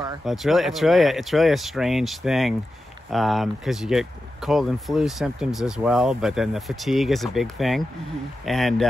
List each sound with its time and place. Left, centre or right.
0.2 s speech: centre